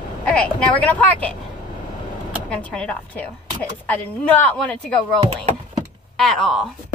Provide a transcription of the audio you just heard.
Okay, now we're going to park it. We're going to turn it off too, because I did not want it to go rolling at all.